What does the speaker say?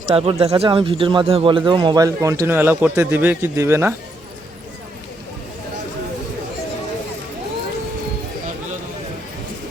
তারপর দেখা যাক, আমি ভিডিওর মাধ্যমে বলে দেবো mobile continue allow করতে দিবে কি দিবে না।